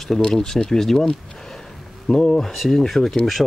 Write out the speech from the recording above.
Что я должен снять весь диван. Но сиденье все-таки мешало.